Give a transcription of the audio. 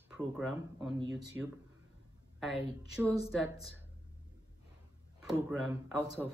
program on YouTube. I chose that program out of